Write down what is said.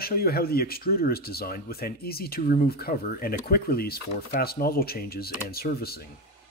I'll show you how the extruder is designed with an easy to remove cover and a quick release for fast nozzle changes and servicing.